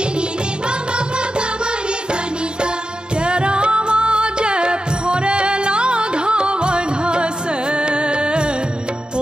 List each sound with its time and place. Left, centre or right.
3.3 s music: right